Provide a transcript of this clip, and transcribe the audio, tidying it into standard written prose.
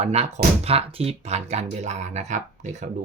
วรรณะของพระที่ผ่านการเวลานะครับเดี๋ยวเขาดู